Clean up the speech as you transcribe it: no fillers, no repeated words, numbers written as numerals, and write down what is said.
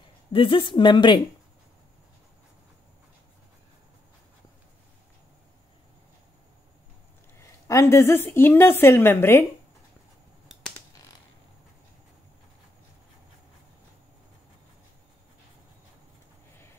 This is membrane. And this is inner cell membrane.